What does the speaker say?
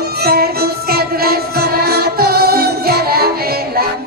Szervusz, kedves barátom, gyere velem!